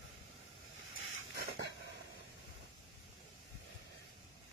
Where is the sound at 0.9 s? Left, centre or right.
Left.